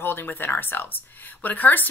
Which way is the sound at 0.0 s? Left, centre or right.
Left.